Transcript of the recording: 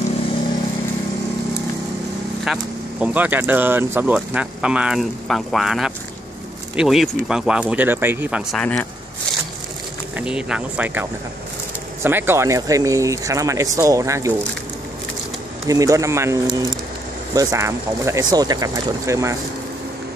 ครับ ผมก็จะเดินสำรวจนะประมาณฝั่งขวานะครับ นี่ผมอยู่ฝั่งขวาผมจะเดินไปที่ฝั่งซ้ายนะฮะ อันนี้รางรถไฟเก่านะครับ สมัยก่อนเนี่ยเคยมีคลังน้ำมันเอสโซนะอยู่ ยังมีรถน้ำมัน เบอร์3ของบริษัทเอสโซจากกับมหาชนเคยมา